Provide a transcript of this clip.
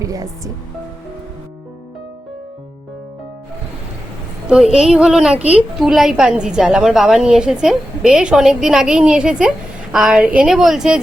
ফিরে আসছি। তো এই হলো নাকি তুলাই পাঞ্জি চাল, আমার বাবা নিয়ে এসেছে, বেশ অনেক দিন আগেই নিয়ে এসেছে। আর এনে বলছে।